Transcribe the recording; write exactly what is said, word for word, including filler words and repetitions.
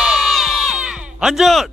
안전!